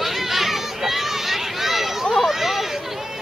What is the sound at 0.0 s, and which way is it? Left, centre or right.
Run, centre.